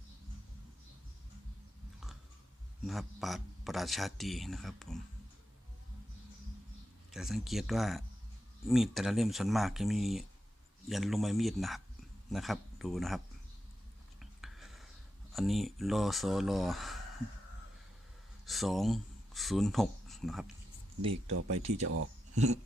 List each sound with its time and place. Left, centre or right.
2.8 s speech: centre
7.1 s speech: centre
14.2 s whispering: centre
15.3 s speech: centre
18.4 s speech: centre
21.2 s speech: right